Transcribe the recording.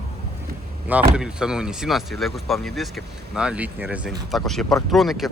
На автомобіль встановлені 17 легкосплавні диски на літній резині. Також є парктроники.